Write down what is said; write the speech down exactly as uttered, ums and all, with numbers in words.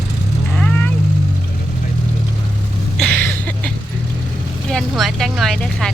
อ้าย เวียนหัวจังหน่อยเด้อค่ะ